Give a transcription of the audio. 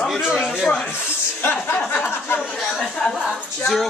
I'm doing it in the front. 0.